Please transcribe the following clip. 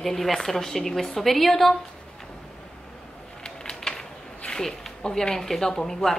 Dell'Yves Rocher di questo periodo, che ovviamente dopo mi guardo.